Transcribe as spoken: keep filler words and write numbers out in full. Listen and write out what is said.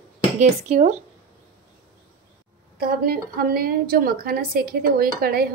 Gas की ओर। तो हमने हमने जो मखाना सेके थे वही कढ़ाई।